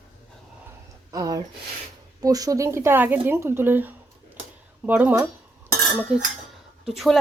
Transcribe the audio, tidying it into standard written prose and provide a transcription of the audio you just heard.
আর পরশু দিন কি তার আগের দিন তুলতুলের বড় মা আমাকে একটু ছোলা।